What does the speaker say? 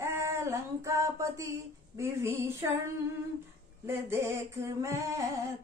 ऐ लंकापति विभीषण, ले देख मैं।